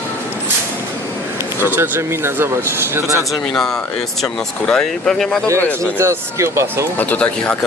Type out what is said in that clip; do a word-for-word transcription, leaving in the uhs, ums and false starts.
Ciocia Dżemina, zobacz. Ciocia Dżemina jest ciemnoskóra i pewnie ma dobre jedzenie. Jajecznica z kiełbasą. A tu taki haker.